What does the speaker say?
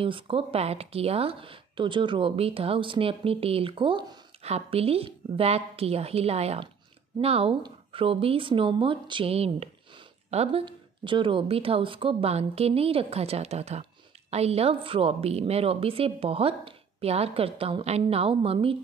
उसको पैट किया तो जो रोबी था उसने अपनी टेल को हैप्पीली वैग किया, हिलाया। Now Robbie is no more chained. अब जो रोबी था उसको बांध के नहीं रखा जाता था। I love Robbie, मैं रॉबी से बहुत प्यार करता हूँ। And now mummy.